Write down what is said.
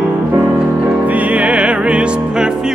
The air is perfumed.